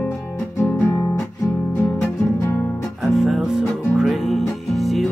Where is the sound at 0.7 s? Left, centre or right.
Left.